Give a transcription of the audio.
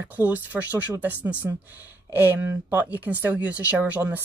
Closed for social distancing, but you can still use the showers on the